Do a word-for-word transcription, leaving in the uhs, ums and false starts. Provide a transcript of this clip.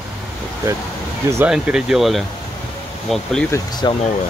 Так сказать, дизайн переделали. Вон плиточка вся новая.